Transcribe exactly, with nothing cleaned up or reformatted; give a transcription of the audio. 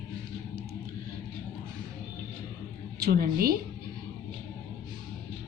చూడండి.